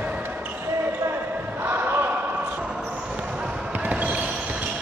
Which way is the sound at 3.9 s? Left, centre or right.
Right.